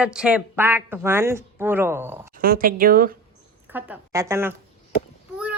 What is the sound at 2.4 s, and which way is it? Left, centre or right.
Speech, right.